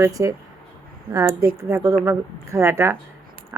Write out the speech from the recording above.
করেছে। আর দেখতে থাকো তোমরা খেলাটা।